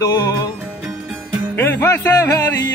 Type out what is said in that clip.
El.